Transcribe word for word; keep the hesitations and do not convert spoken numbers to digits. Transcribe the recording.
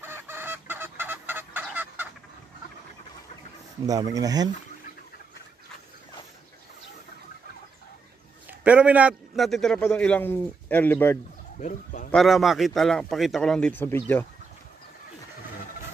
Ang daming inahin. Pero may nat natitira pa doon ilang early bird. Meron pa. Para makita lang, pakita ko lang dito sa video.